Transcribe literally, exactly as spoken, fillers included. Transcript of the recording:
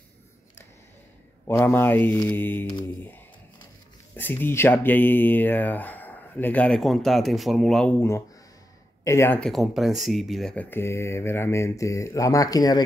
Oramai si dice abbia eh, le gare contate in Formula uno ed è anche comprensibile, perché veramente la macchina.